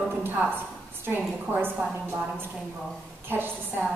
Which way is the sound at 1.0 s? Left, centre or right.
Right.